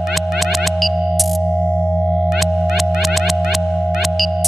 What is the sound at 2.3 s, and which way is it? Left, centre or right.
Music, centre.